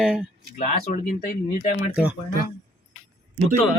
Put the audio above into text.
Glass ಒಳಗಿಂತ ಇಲ್ಲಿ ನೀಟಾಗಿ ಮಾಡ್ತೀನಿ.